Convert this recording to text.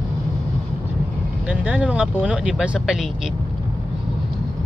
Ganda ng mga puno, di ba, sa paligid.